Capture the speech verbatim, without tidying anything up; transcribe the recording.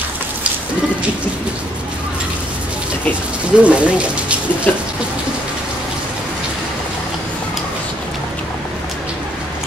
Okay, zoom my line.